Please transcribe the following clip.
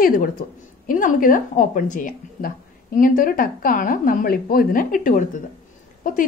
ചെയ്ത് കൊടുത്തു. ഇനി നമുക്കിത് ഓപ്പൺ ചെയ്യാം. ഇതാ ഇങ്ങനത്തെ ഒരു ടക്കാണ് നമ്മളിപ്പോൾ ഇതിന് ഇട്ട് കൊടുത്തത്. അപ്പോൾ